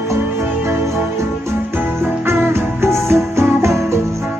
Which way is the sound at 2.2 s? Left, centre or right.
Right.